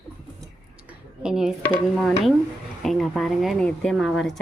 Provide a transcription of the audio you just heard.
Anyways, good morning. எங்கே பாருங்கள், நேற்றே மாவு அரைச்ச.